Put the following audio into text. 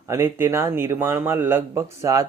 અને તેના નિર્માણમાં લગભગ 7.